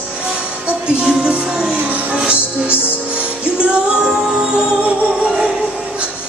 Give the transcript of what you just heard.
A beautiful hostess, you know.